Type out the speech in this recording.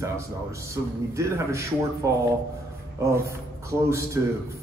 $1,000. So we did have a shortfall of close to